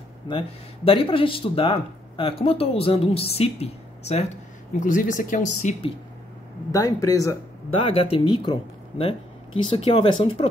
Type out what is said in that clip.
Né? Daria para a gente estudar, como eu estou usando um CIP, certo? Inclusive esse aqui é um CIP da empresa da HT Micron, né? Que isso aqui é uma versão de